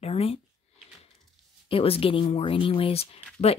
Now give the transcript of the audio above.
Darn it. It was getting wore anyways. But